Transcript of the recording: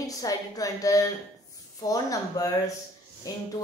We decided to enter 4 numbers into